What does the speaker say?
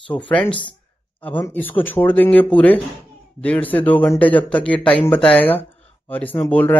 So friends, अब हम इसको छोड़ देंगे पूरे 1.5 से 2 घंटे, जब तक ये टाइम बताएगा। और इसमें बोल रहा